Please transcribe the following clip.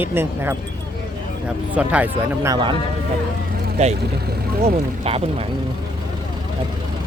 นิดนึงนะครับ นะครับ ส่วนถ่ายสวยน้ำหนาหวานครับไก่อยู่ด้วยโอ้มันขาเป็นหมัน ครับ